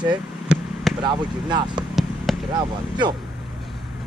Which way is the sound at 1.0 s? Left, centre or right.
Centre.